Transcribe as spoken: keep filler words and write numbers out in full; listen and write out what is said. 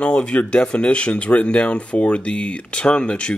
All of your definitions written down for the term that you